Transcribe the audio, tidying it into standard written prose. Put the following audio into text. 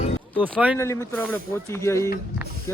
તો ફાઇનલી મિત્રો, આપણે પહોંચી ગયા.